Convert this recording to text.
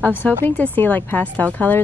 I was hoping to see pastel colors.